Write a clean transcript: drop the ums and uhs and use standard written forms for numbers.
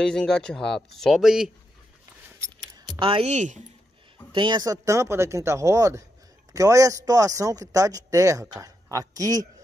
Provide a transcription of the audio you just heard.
Engate rápido. Sobe aí. Aí tem essa tampa da quinta roda, porque olha a situação que tá de terra, cara. Aqui.